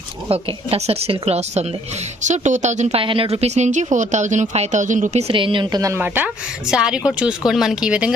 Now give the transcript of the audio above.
Okay, tussar silk లో వస్తుంది. So 2500 rupees నుంచి 4000, 5000 రూపీస్ రేంజ్ ఉంటుందన్నమాట. శారీ కూడా చూసుకోండి, మనకి ఈ విధంగా.